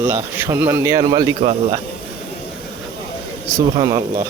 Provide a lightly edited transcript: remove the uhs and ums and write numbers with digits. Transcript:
আল্লাহ, সম্মান নেয়ার মালিকও আল্লাহ। সুবহানাল্লাহ।